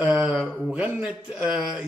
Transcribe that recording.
وغنت.